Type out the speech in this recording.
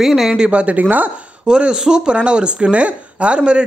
P90 பார்த்துட்டிங்கன்னா ஒரு சூப்பரான ஒரு ஸ்கின்னு. ஆர்மரி.